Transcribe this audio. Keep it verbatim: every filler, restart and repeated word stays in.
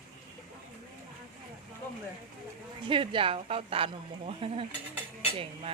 ก้มเลย ยืดยาวเข้าตาหนุ่มหมู เก่งมาก